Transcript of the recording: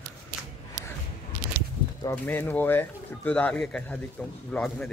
तो अब मेन वो है चुट्टू डाल के कैसा दिखता हूँ ब्लॉग में।